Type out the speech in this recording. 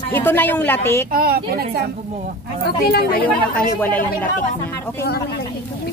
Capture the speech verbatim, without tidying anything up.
Ito na yung latik. Oh, pinagsama. Okay lang. Ayun, nakahiwalay yung latik niya. Okay na.